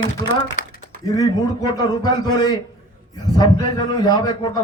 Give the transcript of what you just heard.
ఇది 3 కోట్ల రూపాయలతోని sub station 50 కోట్ల.